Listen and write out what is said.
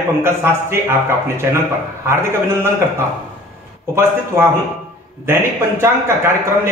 पंकज शास्त्री आपका अपने चैनल पर हार्दिक अभिनंदन करता हूं। उपस्थित हुआ हूं दैनिक पंचांग का कार्यक्रम।